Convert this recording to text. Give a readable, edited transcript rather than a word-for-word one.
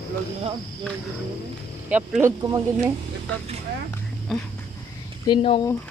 I-upload ko man gid ni. Linong.